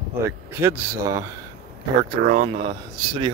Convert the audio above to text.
Like kids parked around the city.